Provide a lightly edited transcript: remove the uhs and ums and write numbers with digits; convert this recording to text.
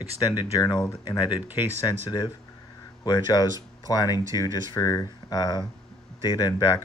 Extended journaled, and I did case sensitive, which I was planning to just for data and